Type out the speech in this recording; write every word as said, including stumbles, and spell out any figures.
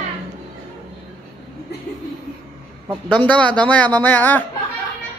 Damdama, damaya, mamaya ah.